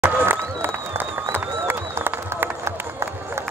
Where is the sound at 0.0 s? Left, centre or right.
Right.